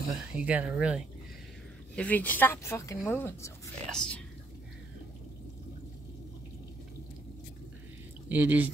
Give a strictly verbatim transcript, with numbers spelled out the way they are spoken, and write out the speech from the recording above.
You gotta really... If he'd stop fucking moving so fast. It is.